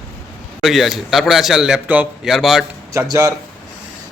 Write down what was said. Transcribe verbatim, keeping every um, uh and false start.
কি আছে? তারপরে আছে আর laptop, earbud, charger.